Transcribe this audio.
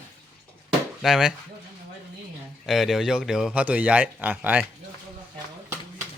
ได้ไหม ยกนั้นมาไว้ตรงนี้ไง เออเดี๋ยวยกเดี๋ยวพ่อตุ๋ยย้ายอ่ะไป ยกคนละแถวไว้ตรงนี้